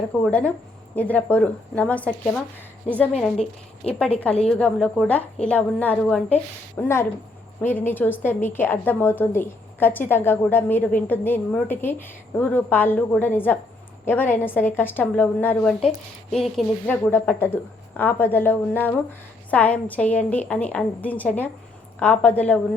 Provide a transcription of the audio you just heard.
వరకు కూడాను నిద్రపోరు. నమ్మశక్యమా? నిజమేనండి. ఇప్పటి కలియుగంలో కూడా ఇలా ఉన్నారు అంటే ఉన్నారు. వీరిని చూస్తే మీకే అర్థమవుతుంది. ఖచ్చితంగా కూడా మీరు వింటుంది 100కి 100 పాళ్ళు కూడా నిజం. ఎవరైనా సరే కష్టంలో ఉన్నారు అంటే వీరికి నిద్ర కూడా పట్టదు. ఆపదలో ఉన్నాము సాయం చేయండి అని అందించిన ఆపదలో ఉన్న.